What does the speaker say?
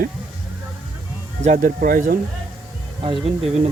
যাদের প্রয়োজন আসবেন, বিভিন্ন।